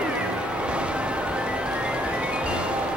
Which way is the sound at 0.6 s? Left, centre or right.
Right.